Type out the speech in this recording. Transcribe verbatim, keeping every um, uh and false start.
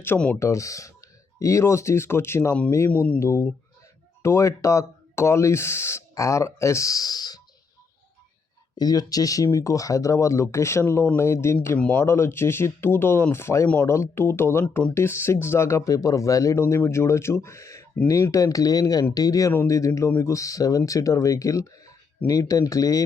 Motors ఈరోజు తీసుకొచ్చిన మీ ముందు టొయోటా క్వాలిస్ ఆర్ఎస్. ఇది వచ్చేసి మీకు హైదరాబాద్ లొకేషన్లో ఉన్నాయి. దీనికి మోడల్ వచ్చేసి two thousand five model, two thousand twenty six దాకా పేపర్ వ్యాలిడ్ ఉంది. మీరు చూడొచ్చు, నీట్ అండ్ క్లీన్గా ఇంటీరియర్ ఉంది. దీంట్లో మీకు seven seater vehicle, neat and clean.